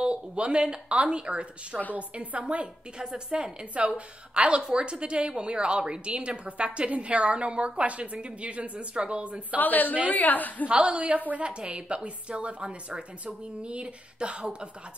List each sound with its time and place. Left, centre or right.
0.0 s a woman's voice: right
3.0 s a woman's voice: right
3.7 s a woman's voice: right
4.6 s a woman's voice: right
9.6 s a woman's voice: left
10.7 s a woman's voice: right
11.4 s a woman's voice: right